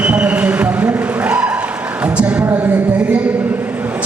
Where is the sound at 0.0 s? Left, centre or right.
Right.